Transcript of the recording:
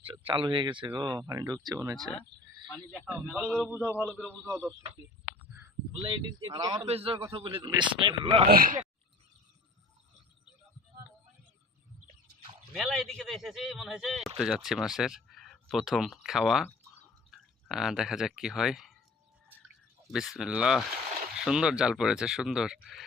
চালু হয়ে গেছে গো, পানি ঢুকছে মনে হচ্ছে। ভালো করে বুঝাও, ভালো করে বুঝাও দর্শককে। আর আমার পেজটার কথা বলে দিও। বিসমিল্লাহ। মেলা এদিকে তো এসেছে মনে হয়েছে। করতে যাচ্ছি মাছের প্রথম খাওয়া, দেখা যাক কি হয়। বিসমিল্লাহ, সুন্দর জাল পড়েছে, সুন্দর।